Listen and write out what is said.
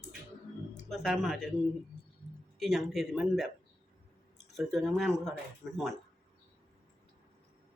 บ่สามารถจะ อิหยังที่มันแบบ สวยๆ งามๆ กับเขาได้ มันฮ้อน